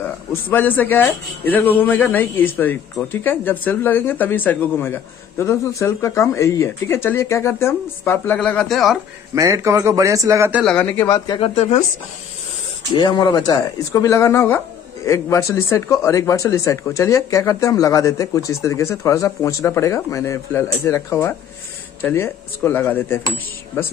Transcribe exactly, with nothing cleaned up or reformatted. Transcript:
उस वजह से क्या है इधर को घूमेगा नहीं कि इस साइड को, ठीक है। जब सेल्फ लगेंगे तभी इस साइड को घूमेगा। तो दोस्तों सेल्फ का काम यही है, ठीक है। चलिए क्या करते हैं, हम स्पार्क प्लग लगाते हैं और मैग्नेट कवर को बढ़िया से लगाते हैं। लगाने के बाद क्या करते हैं फ्रेंड्स, ये हमारा बचा है, इसको भी लगाना होगा, एक बार इस साइड को और एक बार इस साइड को। चलिए क्या करते हैं, हम लगा देते हैं कुछ इस तरीके से। थोड़ा सा पहुंचना पड़ेगा, मैंने फिलहाल ऐसे रखा हुआ है। चलिए इसको लगा देते हैं फ्रेंड्स, बस।